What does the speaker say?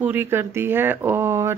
पूरी कर दी है और।